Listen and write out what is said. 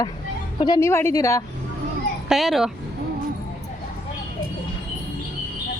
ಪೂಜಾ, ನೀವು ಆಡಿದ್ದೀರಾ ಟಯರು?